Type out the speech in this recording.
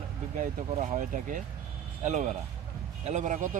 বিজ্ঞায়িত করা হয় এটাকে aloe vera. Aloe vera কত?